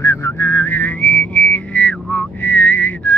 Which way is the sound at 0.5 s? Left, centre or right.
Left.